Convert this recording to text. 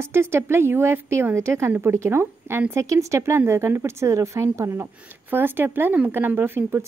First ஸ்டெப்பில் யூஎஃப்பி வந்துட்டு கண்டுபிடிக்கணும். அண்ட் செகண்ட் ஸ்டெப்பில் அந்த கண்டுபிடிச்சதை ரிஃபைன் பண்ணணும். ஃபர்ஸ்ட் ஸ்டெப்பில் நமக்கு number of inputs.